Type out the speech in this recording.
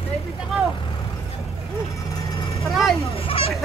Naipit ako! Aray!